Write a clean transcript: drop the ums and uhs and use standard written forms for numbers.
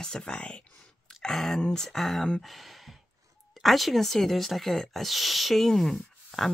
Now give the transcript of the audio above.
Savay. And as you can see, there's like a sheen.